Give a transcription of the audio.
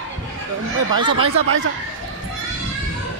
भाइ छ, भाइ छ, भाइ छ।